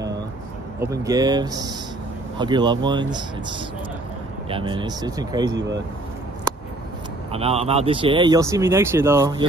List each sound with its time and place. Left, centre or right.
0.9 s speech: centre
7.3 s speech: centre